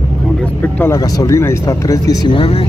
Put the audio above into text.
Con respecto a la gasolina, ahí está 3.19.